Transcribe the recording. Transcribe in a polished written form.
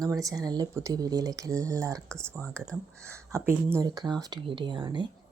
നമ്മുടെ ചാനലിലെ പുതിയ വീഡിയോയിലേക്ക് എല്ലാവർക്കും സ്വാഗതം. അപ്പോൾ ഇന്നൊരു ക്രാഫ്റ്റ് വീഡിയോ ആണ്.